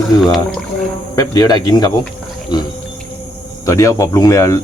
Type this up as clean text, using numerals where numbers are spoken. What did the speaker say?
คือว่า แป๊บเดียวได้กินครับผม ตัวเดียวพอปรุงแล้ว